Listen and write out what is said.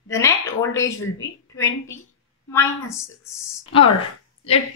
The net voltage will be 20 minus 6. Or let